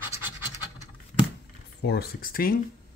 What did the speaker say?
4 of 16.